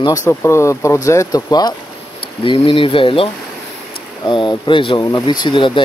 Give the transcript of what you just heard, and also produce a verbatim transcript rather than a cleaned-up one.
Il nostro pro- progetto qua di mini velo, ho preso una bici della.